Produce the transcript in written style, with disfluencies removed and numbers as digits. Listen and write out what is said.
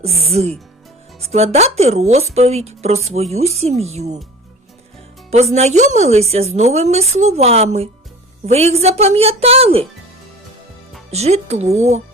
З. Складати розповідь про свою сім'ю. Познайомилися з новими словами. Ви їх запам'ятали? Житло.